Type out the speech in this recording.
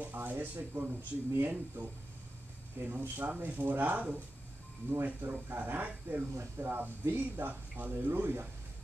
A ese conocimiento que nos ha mejorado nuestro carácter, nuestra vida, aleluya.